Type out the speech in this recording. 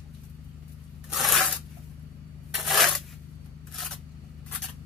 (no speech)